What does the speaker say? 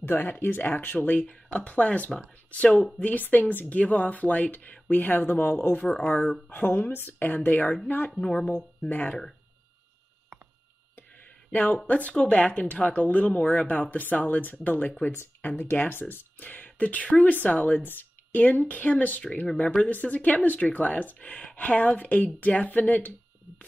That is actually a plasma. So these things give off light. We have them all over our homes, and they are not normal matter. Now, let's go back and talk a little more about the solids, the liquids, and the gases. The true solids in chemistry, remember this is a chemistry class, have a definite